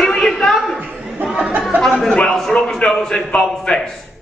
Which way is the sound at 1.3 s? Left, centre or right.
Right.